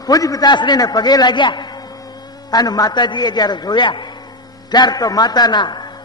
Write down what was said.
પૂજ્ય પિતાશ્રીને પગે લાગ્યા અને માતાજીએ જયારે જોયા ત્યારે તો માતાના